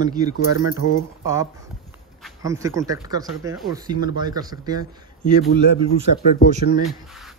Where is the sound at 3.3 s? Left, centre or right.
Centre.